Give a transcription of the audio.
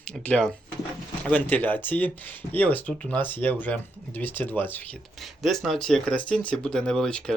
для вентиляції. І ось тут у нас є вже 220 вхід. Десь на цій якраз стінці буде невеличке.